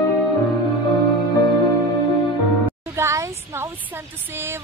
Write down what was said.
Guys, now it's time to say.